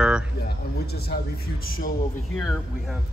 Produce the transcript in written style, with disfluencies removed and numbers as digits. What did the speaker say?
Yeah, and we just have, if you show over here, we have